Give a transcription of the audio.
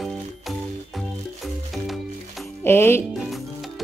8.